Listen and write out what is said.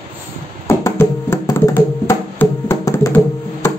(no speech)